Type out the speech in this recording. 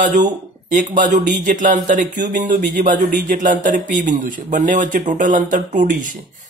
એક બાજુ ડી જેટલા અંતરે ક્યુ બિંદુ, બીજી બાજુ ડી જેટલા અંતરે પી બિંદુ છે. બંને વચ્ચે ટોટલ અંતર 2d છે.